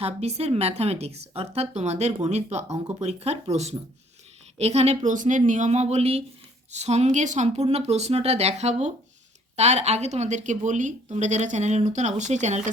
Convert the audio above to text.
26-এর mathematics, অর্থাৎ তোমাদের গণিত বা অঙ্ক পরীক্ষার প্রশ্ন। এখানে প্রশ্নের নিয়মাবলী সঙ্গে সম্পূর্ণ প্রশ্নটা দেখাবো। তার আগে তোমাদেরকে বলি, তোমরা যারা চ্যানেলে নতুন অবশ্যই চ্যানেলটা